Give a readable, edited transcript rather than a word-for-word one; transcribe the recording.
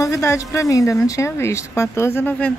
Novidade pra mim, ainda não tinha visto. R$ 14,99.